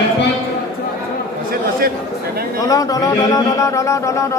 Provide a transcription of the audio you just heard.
Wasit, wasit. Tolong, tolong, tolong, tolong, tolong, tolong.